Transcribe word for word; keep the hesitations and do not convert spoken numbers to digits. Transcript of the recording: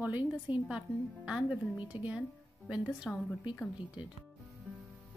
Following the same pattern, and we will meet again when this round would be completed.